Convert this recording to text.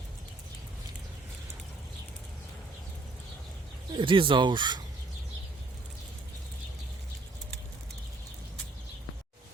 Різауш.